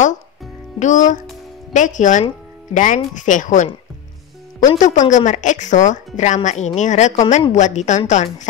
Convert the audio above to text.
Do, Baekhyun, dan Sehun. Untuk penggemar EXO, drama ini rekomen buat ditonton.